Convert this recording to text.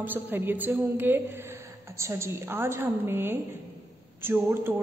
आप सब खैरियत से होंगे। अच्छा जी, आज हमने जोड़ तोड़।